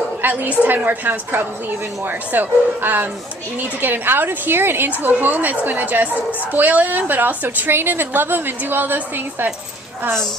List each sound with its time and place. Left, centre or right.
0.2 s a woman's voice: right